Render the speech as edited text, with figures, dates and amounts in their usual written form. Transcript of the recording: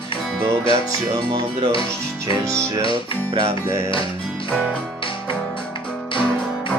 Bogatszy o mądrość, cięższy o prawdę.